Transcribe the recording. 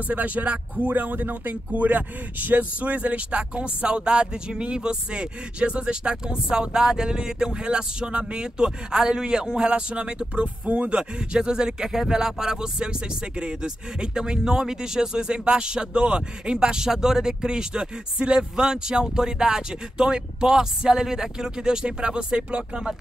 Você vai gerar cura onde não tem cura. Jesus, ele está com saudade de mim e você. Jesus está com saudade, aleluia, de ter um relacionamento, aleluia, um relacionamento profundo. Jesus, ele quer revelar para você os seus segredos. Então, em nome de Jesus, embaixador, embaixadora de Cristo, se levante em autoridade, tome posse, aleluia, daquilo que Deus tem para você e proclama.